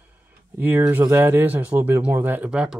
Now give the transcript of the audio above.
Years of that is. There's a little bit more of that